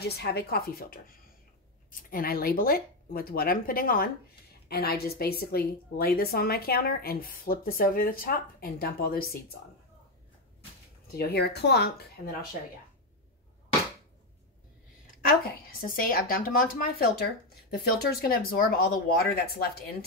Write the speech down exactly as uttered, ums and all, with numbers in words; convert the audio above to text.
Just have a coffee filter, and I label it with what I'm putting on, and I just basically lay this on my counter and flip this over the top and dump all those seeds on. So you'll hear a clunk, and then I'll show you. Okay, so see, I've dumped them onto my filter. The filter is gonna absorb all the water that's left in.